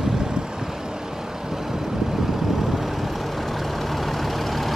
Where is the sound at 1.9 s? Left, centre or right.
Centre.